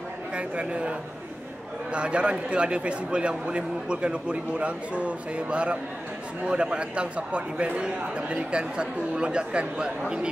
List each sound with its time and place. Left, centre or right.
0.4 s a man's voice: centre